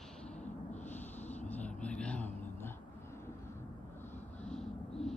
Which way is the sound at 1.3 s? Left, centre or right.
Centre.